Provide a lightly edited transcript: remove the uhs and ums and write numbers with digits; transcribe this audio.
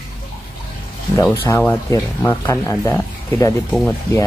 Nggak usah khawatir, makan ada, tidak dipungut biaya.